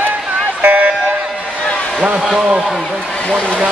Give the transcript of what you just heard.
Last call for event 29.